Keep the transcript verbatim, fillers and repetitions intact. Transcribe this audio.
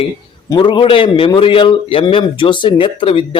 ಮುರುಗುಡೆ memorial MM Joshi ನೇತ್ರ ವಿಜ್ಞಾನ.